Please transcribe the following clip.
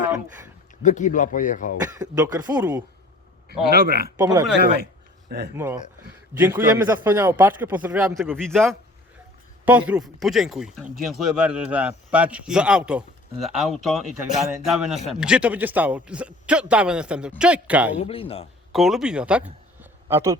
Do kibla pojechał. Do Carrefouru. Dobra. Po mleko. Dawaj. No. Dziękujemy za wspaniałą paczkę, pozdrawiamy tego widza. Pozdrów, podziękuj Dziękuję bardzo za paczki, za auto. za auto i tak dalej. Dawaj następne. Gdzie to będzie stało? Dawaj następne. Czekaj! Do Lublina. Koło Lublina, tak? A to